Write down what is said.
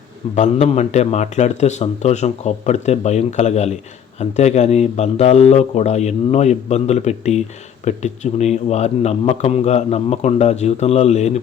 బంధం అంటే మాట్లాడితే సంతోషం, కోప్పడితే భయం కలగాలి. అంతేగాని బంధాలలో కూడా ఎన్నో ఇబ్బందులు పెట్టించుకుని వారిని నమ్మకుండా జీవితంలో లేని.